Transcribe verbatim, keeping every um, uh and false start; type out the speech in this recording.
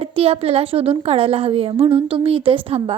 ती आपल्याला शोधून काढायला हवी आहे, म्हणून तुम्ही इथेच थांबा.